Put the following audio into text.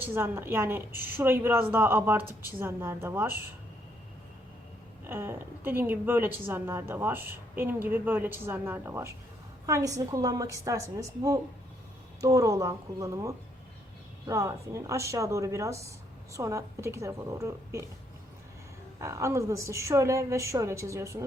Çizenler, yani şurayı biraz daha abartıp çizenler de var. Dediğim gibi böyle çizenler de var. Benim gibi böyle çizenler de var. Hangisini kullanmak isterseniz bu doğru olan kullanımı. Ra harfinin aşağı doğru biraz, sonra öteki tarafa doğru bir, anladınız işte, şöyle ve şöyle çiziyorsunuz.